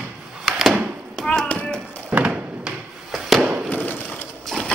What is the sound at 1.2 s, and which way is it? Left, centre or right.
Tap, centre.